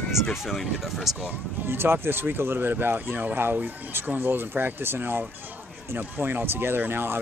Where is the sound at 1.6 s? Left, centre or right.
Right.